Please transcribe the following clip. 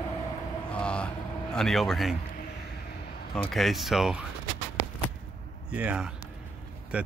On the overhang. Okay, so yeah.